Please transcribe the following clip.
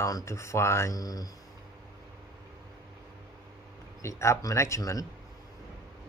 To find the app management.